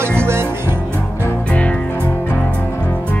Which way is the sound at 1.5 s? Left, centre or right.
Centre.